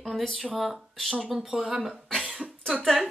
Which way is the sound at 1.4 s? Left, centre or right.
Centre.